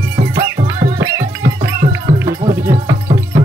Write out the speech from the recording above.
ये कौन पीछे?